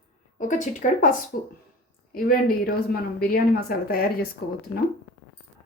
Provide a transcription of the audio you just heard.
ఒక చిటికెడు పసుపు. ఇవండి ఈరోజు మనం బిర్యానీ మసాలా తయారు చేసుకోబోతున్నాం.